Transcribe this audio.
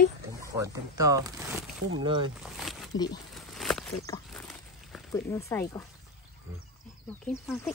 เต็มขอนเต็มตอ คุ้มเลย ดิ เปิดก่อน เปิดมาใส่ก่อน โอเค มาสิ